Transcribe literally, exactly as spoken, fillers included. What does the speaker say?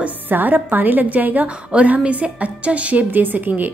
सारा पानी लग जाएगा और हम इसे अच्छा शेप दे सकेंगे।